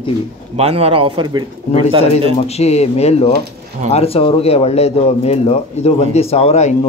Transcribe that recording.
ಭಾನುವಾರ ಆಫರ್. ನೋಡಿ ಸರ್, ಇದು ಮಕ್ಷಿ ಮೇಲು 6,000ಗೆ ಒಳ್ಳೆಯದು ಮೇಲು. ಇದು ಬಂದು 1,200.